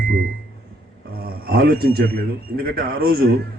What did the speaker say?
ఇప్పుడు ఆలోచించట్లేదు. ఎందుకంటే ఆ రోజు